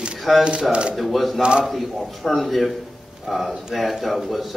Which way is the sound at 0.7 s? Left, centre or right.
Right.